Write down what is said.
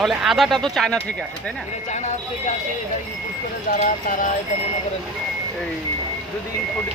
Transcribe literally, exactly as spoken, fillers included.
তাহলে আদাটা তো চায়না থেকে আসে, তাই না? এটা চায়না থেকে আসে। এটা ইম্পোর্ট করে যারা, তারা এটা মনে করেন এই যদি ইম্পোর্ট।